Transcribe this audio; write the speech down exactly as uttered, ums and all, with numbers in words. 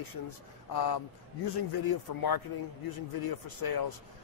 Um, using video for marketing, using video for sales.